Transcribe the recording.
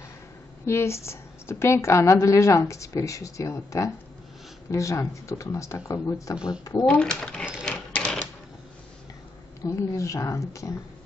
Есть ступенька. А, надо лежанки теперь еще сделать, да? Лежанки. Тут у нас такой будет с тобой пол. И лежанки.